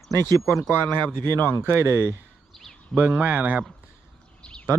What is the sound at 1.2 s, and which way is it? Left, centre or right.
Speech, left.